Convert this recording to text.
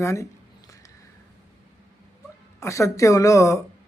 కానీ అసత్యంలో.